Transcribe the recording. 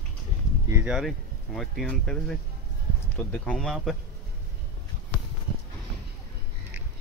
ये जा रहे हमारे टीन पे से, तो दिखाऊँ मैं यहाँ पे।